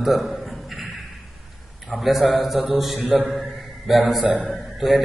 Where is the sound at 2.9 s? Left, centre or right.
Right.